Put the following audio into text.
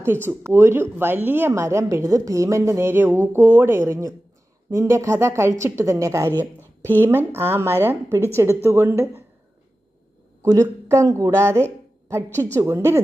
ഒരു വലിയ മരം പിഴുത് ഭീമന്റെ നേരെ ഊക്കോടെ എറിഞ്ഞു. നിന്റെ കഥ കഴിച്ചിട്ട് തന്നെ കാര്യം. ഭീമൻ ആ മരം പിടിച്ചെടുത്തുകൊണ്ട് കുലുക്കം കൂടാതെ ഭക്ഷിച്ചുകൊണ്ടിരുന്നു.